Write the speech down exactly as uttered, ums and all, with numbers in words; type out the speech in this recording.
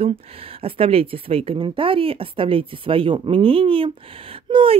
Оставляйте свои комментарии, оставляйте свое мнение. Ну а